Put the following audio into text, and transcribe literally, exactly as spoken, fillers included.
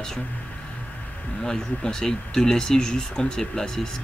Moi, je vous conseille de laisser juste comme c'est placé.